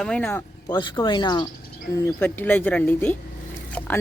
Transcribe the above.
పోషకమైన fertiliser అండి ఇది.